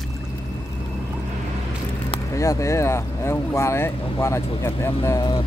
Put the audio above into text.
Thế nhá, thế là hôm qua đấy, hôm qua là chủ nhật em.